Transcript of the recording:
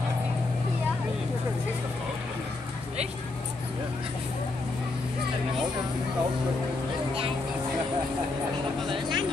Echt?